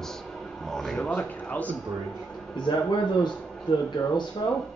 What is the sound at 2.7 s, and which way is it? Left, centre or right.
Speech, left.